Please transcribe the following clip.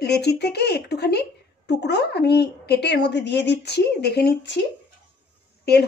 লেচির থেকে একটুখানি টুকরো আমি কেটে এর মধ্যে দিয়ে দিচ্ছি, দেখে নিচ্ছি তেল।